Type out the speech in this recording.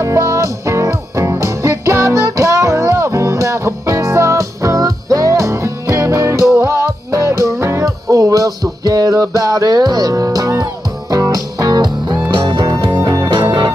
From you. You got the kind of love that could be so good there. Give me your heart, make it real, or else forget about it.